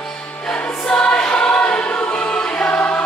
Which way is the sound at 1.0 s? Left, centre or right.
Left.